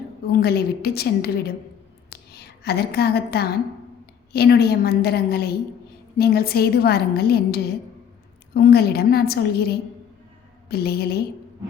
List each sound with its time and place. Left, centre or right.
0.3 s a woman's voice: left
2.0 s a sound: left
4.3 s a woman's voice: left